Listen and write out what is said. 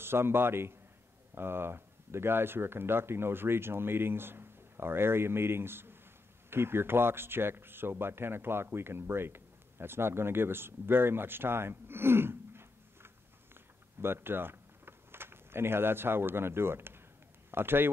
Somebody, the guys who are conducting those regional meetings or area meetings, keep your clocks checked so by 10 o'clock we can break. That's not going to give us very much time. But anyhow, that's how we're going to do it. I'll tell you.